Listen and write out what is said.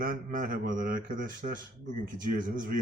Merhabalar arkadaşlar. Bugünkü cihazımız.